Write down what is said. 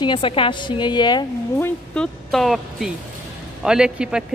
Essa caixinha e é muito top. Olha aqui para